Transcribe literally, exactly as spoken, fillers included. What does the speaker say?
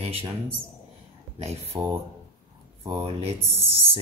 Like for for let's say.